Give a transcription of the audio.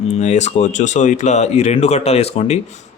వేసుకోవచ్చు. సో ఇట్లా ఈ రెండు కట్టాలు వేసుకోండి.